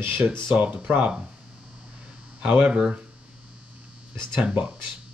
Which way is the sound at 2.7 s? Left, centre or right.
Right.